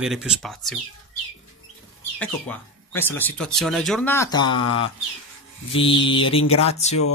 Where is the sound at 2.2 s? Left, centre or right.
Centre.